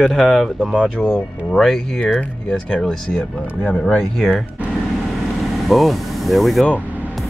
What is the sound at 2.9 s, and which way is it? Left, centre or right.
Speech, centre.